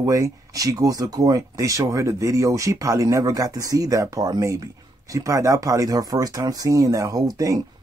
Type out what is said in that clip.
Away. She goes to court. They show her the video. She probably never got to see that part, maybe. That probably her first time seeing that whole thing.